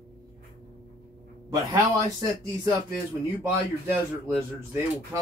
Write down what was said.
But how I set these up is when you buy your desert lizards, they will come